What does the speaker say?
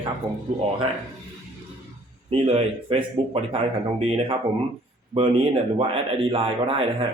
ครับผมครูอ๋อฮะ นี่เลย Facebook ปฏิภาณขันทองดีนะครับผมเบอร์นี้เนี่ยหรือว่า add ID Line ก็ได้นะฮะ.